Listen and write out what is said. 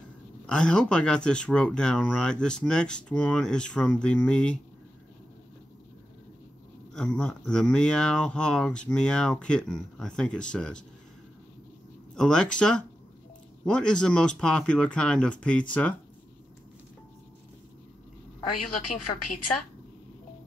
I hope I got this wrote down right. This next one is from the Meow Hogs Meow Kitten, I think it says. Alexa, what is the most popular kind of pizza? Are you looking for pizza?